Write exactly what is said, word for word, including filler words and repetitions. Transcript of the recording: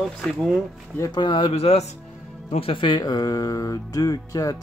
Hop, c'est bon, il n'y a pas rien à la besace. Donc ça fait euh, deux, quatre,